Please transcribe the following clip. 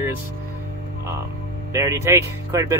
They already take quite a bit.